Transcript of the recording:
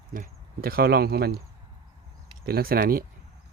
นะมันจะเข้าร่องของมัน เป็นลักษณะนี้